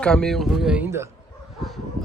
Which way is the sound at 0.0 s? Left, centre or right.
Centre.